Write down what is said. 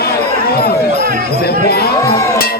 เสียบขวา